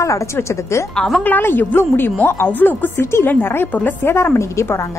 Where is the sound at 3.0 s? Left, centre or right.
Left.